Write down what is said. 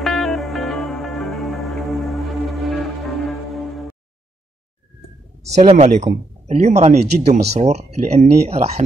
السلام عليكم. اليوم راني جد مسرور لأني راح.